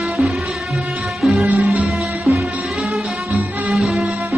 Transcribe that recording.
(no speech)